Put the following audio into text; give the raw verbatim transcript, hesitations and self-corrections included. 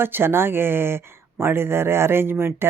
ಚೆನ್ನಾಗಿ ಮಾಡಿದ್ದಾರೆ ಅರೇಂಜ್ಮೆಂಟ್.